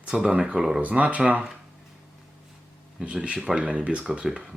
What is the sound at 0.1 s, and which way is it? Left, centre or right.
Speech, centre.